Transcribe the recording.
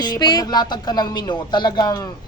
Pag naglatag ka ng menu, talagang